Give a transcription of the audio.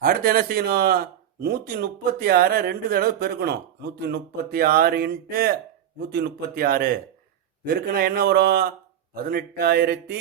அடுத்து என்ன செய்யணும்? 136 ரெண்டு தடவை பெருக்கணும். 136 இன்ட்டு 136 பெருக்குனா என்ன வரும்? 18,000.